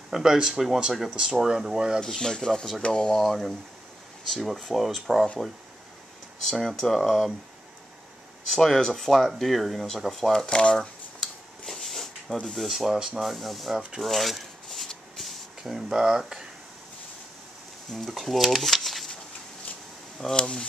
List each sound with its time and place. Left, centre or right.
0.1 s speech: centre
2.0 s speech: centre
6.7 s speech: centre
8.5 s speech: centre
9.3 s a sound: centre
12.4 s speech: centre
14.0 s a sound: centre
18.1 s speech: centre
20.3 s speech: centre